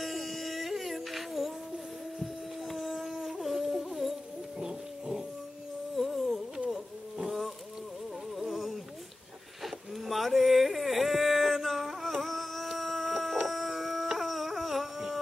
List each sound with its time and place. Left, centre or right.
0.0 s music: centre
2.8 s dog: centre
3.3 s music: centre
4.6 s a sound: right
5.9 s music: centre
7.2 s a sound: centre
13.4 s dog: centre